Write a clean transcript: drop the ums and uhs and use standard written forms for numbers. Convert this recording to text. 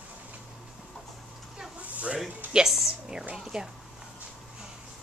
Ready? Yes, we are ready to go.